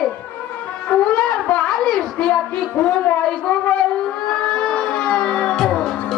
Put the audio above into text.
Cooler বালিশ দিয়া কি ঘুম হয় গো বল?